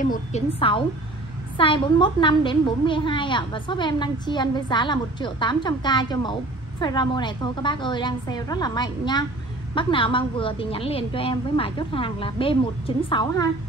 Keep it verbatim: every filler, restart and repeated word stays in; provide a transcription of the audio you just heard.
Một chín sáu, size bốn mốt năm đến bốn mươi hai ạ. Và shop em đang tri ân với giá là một triệu tám trăm k cho mẫu Ferragamo này thôi các bác ơi, đang sale rất là mạnh nha. Bác nào mang vừa thì nhắn liền cho em với mã chốt hàng là B một chín sáu ha.